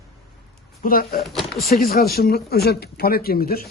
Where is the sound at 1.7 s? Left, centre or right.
Left.